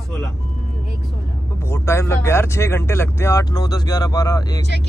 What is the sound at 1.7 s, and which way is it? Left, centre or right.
Speech, centre.